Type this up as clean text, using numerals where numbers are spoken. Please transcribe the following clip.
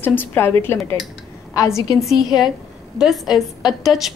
Systems Private Limited. As you can see here, this is a touch